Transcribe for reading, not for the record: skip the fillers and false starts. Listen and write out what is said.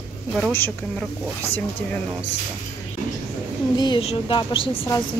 Горошек и морковь 7,90. Вижу, да, пошли сразу.